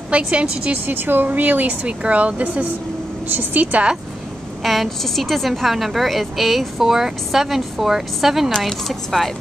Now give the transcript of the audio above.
I'd like to introduce you to a really sweet girl. This is Chisita, and Chisita's impound number is A4747965.